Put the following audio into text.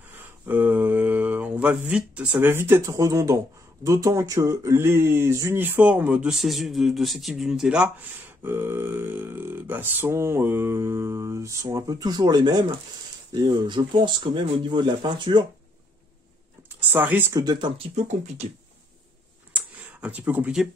Ça va vite être redondant. D'autant que les uniformes de ces types d'unités-là sont un peu toujours les mêmes. Et je pense quand même au niveau de la peinture, ça risque d'être un petit peu compliqué. Un petit peu compliqué.